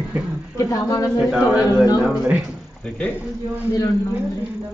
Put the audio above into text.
Que estábamos hablando de Estábamos hablando del nombre. ¿De qué? De los nombres.